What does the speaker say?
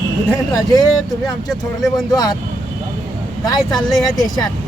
उदयनराजे, तुम्ही आमचे थोरले बंधू आहात. काय चाललंय ह्या देशात?